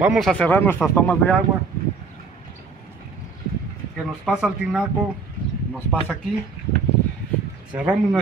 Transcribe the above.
Vamos a cerrar nuestras tomas de agua. Que nos pasa el tinaco, nos pasa aquí. Cerramos.